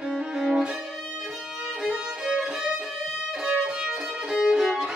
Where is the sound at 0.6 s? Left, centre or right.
Centre.